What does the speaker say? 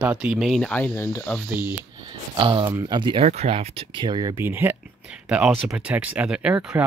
About the main island of the aircraft carrier being hit. That also protects other aircraft.